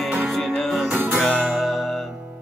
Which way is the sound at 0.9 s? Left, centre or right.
Right.